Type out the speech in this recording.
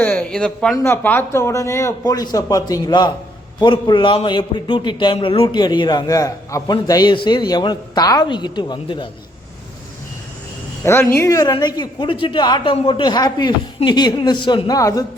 இதை பண்ண பார்த்த உடனே போலீஸை பார்த்தீங்களா, பொறுப்பு இல்லாமல் எப்படி டியூட்டி டைமில் லூட்டி அடிக்கிறாங்க அப்படின்னு தயவுசெய்து எவனும் தாவிக்கிட்டு வந்துடாதீங்க. ஏதாவது நியூ இயர் அன்னைக்கு குடிச்சிட்டு ஆட்டம் போட்டு ஹாப்பி நியூ இயர்னு சொன்னால் அது.